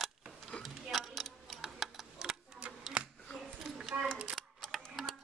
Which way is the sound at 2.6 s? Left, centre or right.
Right.